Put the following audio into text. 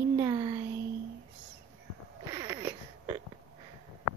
Nice.